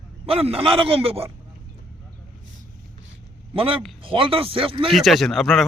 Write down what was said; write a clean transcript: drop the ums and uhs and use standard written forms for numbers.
মানে নানা রকম ব্যাপার, মানে ফলটার শেষ নেই। কি চাইছেন আপনারা?